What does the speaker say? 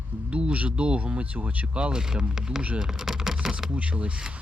Дуже довго ми цього чекали, прям дуже соскучились.